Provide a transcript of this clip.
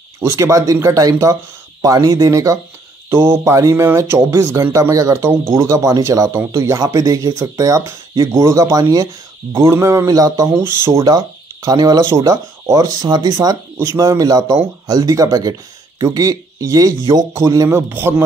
उसके बाद इनका टाइम था पानी देने का, तो पानी में मैं 24 घंटा में क्या करता हूँ, गुड़ का पानी चलाता हूँ। तो यहाँ पे देख सकते हैं आप, ये गुड़ का पानी है। गुड़ में मैं मिलाता हूँ सोडा, खाने वाला सोडा, और साथ ही साथ उसमें मैं मिलाता हूँ हल्दी का पैकेट, क्योंकि ये योक खोलने में बहुत।